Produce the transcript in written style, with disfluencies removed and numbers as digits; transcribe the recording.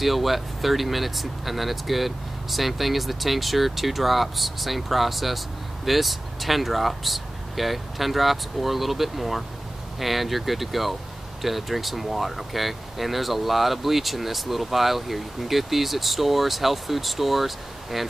Seal wet 30 minutes and then it's good. Same thing as the tincture, 2 drops, same process. This, 10 drops, okay? 10 drops or a little bit more, and you're good to go to drink some water, okay? And there's a lot of bleach in this little vial here. You can get these at stores, health food stores, and